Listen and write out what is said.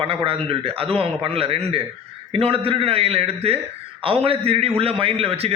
பண்ணக்கூடாதுன்னு சொல்லிட்டு அதுவும் அவங்க பண்ணல. ரெண்டு, இன்னொன்று திருடு நகைகளை எடுத்து அவங்களே திருடி உள்ள மைண்டில் வச்சுக்க.